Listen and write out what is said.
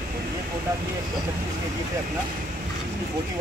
तो ये कोटा भी 125 kg पे अपना, इसकी 40।